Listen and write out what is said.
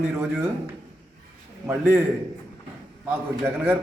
ఈరోజు మళ్ళీ మాకు జగన్ గారి.